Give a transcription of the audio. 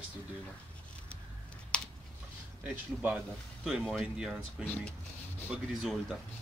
Dela. Reč Lubada, to je moje indijansko ime. Pa Grizolda.